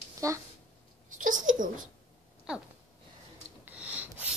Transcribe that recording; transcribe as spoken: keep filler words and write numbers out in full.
Yeah. It's just Legos. Oh.